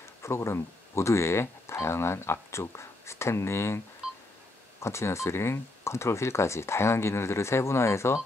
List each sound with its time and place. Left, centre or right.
0.0 s speech: left